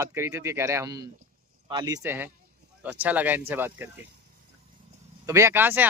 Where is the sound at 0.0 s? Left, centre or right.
Centre.